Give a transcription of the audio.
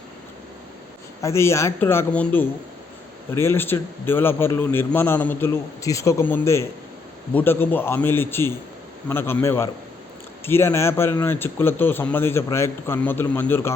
అయితే ఈ యాక్ట్ రాకముందు రియల్ ఎస్టేట్ డెవలపర్లు నిర్మాణ అనుమతులు తీసుకోకముందే బూటకపు హామీలు ఇచ్చి మనకు అమ్మేవారు. తీరా న్యాయపరమైన చిక్కులతో సంబంధించిన ప్రాజెక్టుకు అనుమతులు మంజూరు.